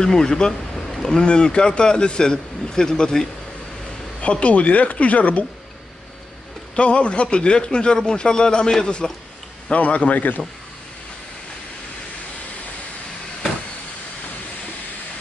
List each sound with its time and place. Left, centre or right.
0.0 s speech: centre
1.1 s speech: left
4.2 s speech: left
6.7 s speech: left